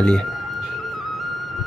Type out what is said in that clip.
लिए।